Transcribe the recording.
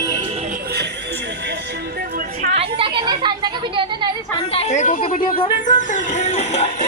শানটাকে নে, শানটাকে ভিডিওতে নাই, শানটা। এই কোকে ভিডিও কর।